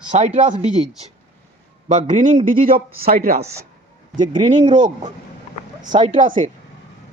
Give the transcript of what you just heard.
Citrus disease বা greening disease of citrus, যে greening রোগ সাইট্রাসের।